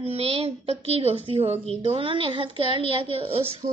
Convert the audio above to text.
में पक्की दोस्ती होगी। दोनों ने अहद कर लिया कि उस।